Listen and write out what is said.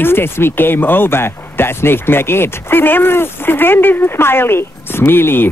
Ist es wie Game Over, das nicht mehr geht? Sie sehen diesen Smiley. Smiley.